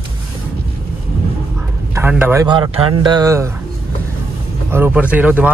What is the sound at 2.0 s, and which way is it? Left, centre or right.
Speech, centre.